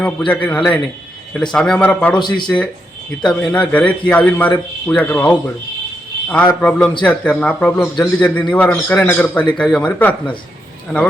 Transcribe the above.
પૂજા કરીને હલાય નહીં. એટલે સામે અમારા પાડોશી છે ગીતા, એના ઘરેથી આવીને મારે પૂજા કરવા આવવું પડ્યું. આ પ્રોબ્લેમ છે અત્યારના. આ પ્રોબ્લેમ જલ્દી જલ્દી નિવારણ કરે નગરપાલિકા, એવી અમારી પ્રાર્થના છે. અને હવે.